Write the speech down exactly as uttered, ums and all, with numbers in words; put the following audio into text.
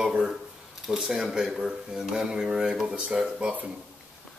Over with sandpaper, and then we were able to start buffing.